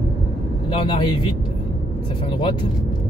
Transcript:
Là, on arrive vite, ça fait à droite.